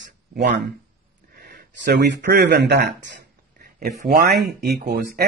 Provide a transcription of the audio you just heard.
1. So we've proven that if y equals